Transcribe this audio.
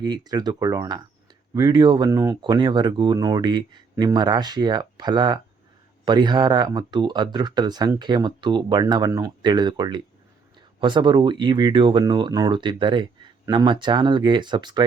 ತಿಳಿದುಕೊಳ್ಳೋಣ. ವಿಡಿಯೋವನ್ನು ಕೊನೆಯವರೆಗೂ ನೋಡಿ. ನಿಮ್ಮ ರಾಶಿಯ ಫಲ, ಪರಿಹಾರ ಮತ್ತು ಅದೃಷ್ಟದ ಸಂಖ್ಯೆ ಮತ್ತು ಬಣ್ಣವನ್ನು ತಿಳಿದುಕೊಳ್ಳಿ. ಹೊಸಬರು ಈ ವಿಡಿಯೋವನ್ನು ನೋಡುತ್ತಿದ್ದರೆ ನಮ್ಮ ಚಾನಲ್ಗೆ ಸಬ್ಸ್ಕ್ರೈಬ್.